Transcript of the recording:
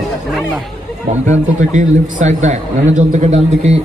বাম প্রান্ত থেকে left side back, নানাজন থেকে ডান দিকে।